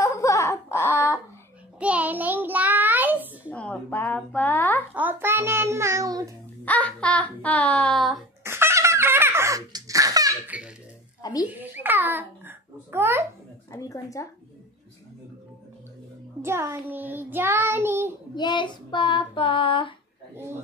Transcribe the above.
Papa. Telling lies? No, Papa. Open and mouth. Ah ha ha. अभी कौन? अभी कौन सा? Johnny, Johnny. Yes, Papa.